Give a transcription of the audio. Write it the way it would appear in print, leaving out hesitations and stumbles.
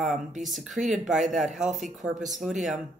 be secreted by that healthy corpus luteum.